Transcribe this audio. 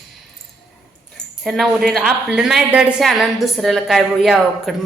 हे नवऱ्याला आपलं नाही धड शहाणं, दुसऱ्याला काय यावं.